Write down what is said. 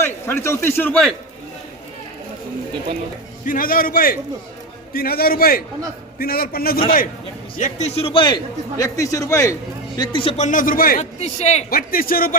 3450 रुपये, 3000 रुपये, 3000 रुपये, 3050 रुपये, 3100 रुपये, 3100 रुपये, 3150 रुपये, 3200. 3200 रुपये.